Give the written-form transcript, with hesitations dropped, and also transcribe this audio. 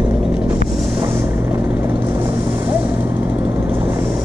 (no speech)